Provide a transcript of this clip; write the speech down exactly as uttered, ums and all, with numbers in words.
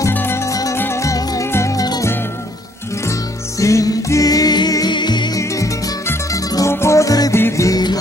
Sin ti no podré vivir.